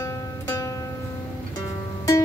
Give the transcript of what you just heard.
(no speech)